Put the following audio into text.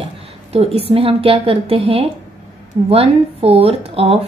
तो इसमें हम क्या करते हैं, 1/4 ऑफ।